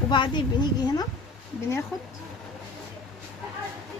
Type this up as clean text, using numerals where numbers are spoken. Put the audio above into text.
وبعدين بنيجي هنا بناخد.